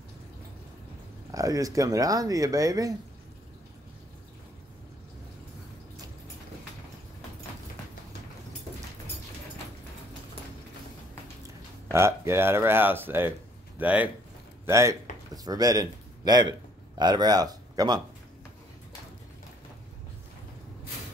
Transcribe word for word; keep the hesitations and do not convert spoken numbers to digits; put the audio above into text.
I was just coming on to you, baby. Up, get out of our house, Dave. Dave, Dave, it's forbidden. David, out of our house. Come on.